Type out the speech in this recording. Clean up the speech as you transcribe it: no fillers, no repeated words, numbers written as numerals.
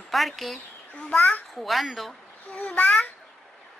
Parque. Jugando.